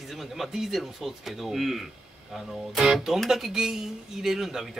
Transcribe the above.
むんで、まあディーゼルもそうですけど、どんだけ原因入れるんだみたい。